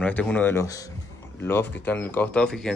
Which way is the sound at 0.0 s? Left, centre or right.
Centre.